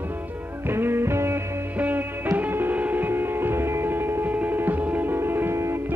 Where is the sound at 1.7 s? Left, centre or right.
Right.